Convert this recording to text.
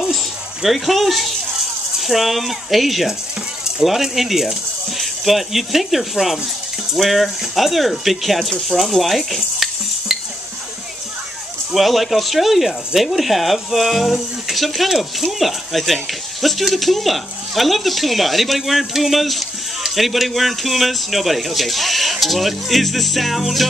Close, very close. From Asia. A lot in India. But you'd think they're from where other big cats are from, like, well, like Australia. They would have some kind of a puma, I think. Let's do the puma. I love the puma. Anybody wearing pumas? Anybody wearing pumas? Nobody. Okay. What is the sound